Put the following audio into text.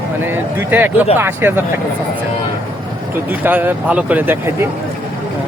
মানে দুইটা 1,80,000 টাকা চাচ্ছে। তো দুইটা ভালো করে দেখাই দিই।